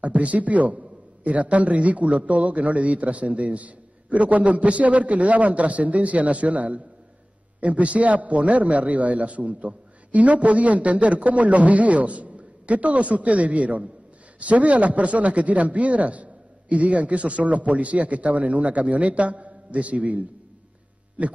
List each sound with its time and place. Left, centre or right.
0.0 s a man's voice: right